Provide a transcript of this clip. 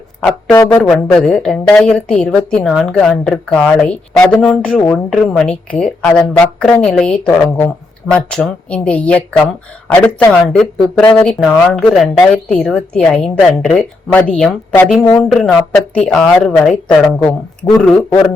October 9, 2024 அன்று காலை 11:01 மணிக்கு அதன் வக்ர நிலையை தொடங்கும் மற்றும் இந்த இயக்கம் அடுத்த ஆண்டு பிப்ரவரி 4, 2025 அன்று மதியம் 13:46 வரை தொடங்கும். குரு ஒரு